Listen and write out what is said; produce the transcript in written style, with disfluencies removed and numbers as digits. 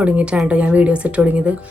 തുടങ്ങിയിട്ടാണ് കേട്ടോ ഞാൻ വീഡിയോസ് ഇട്ട് തുടങ്ങിയത്.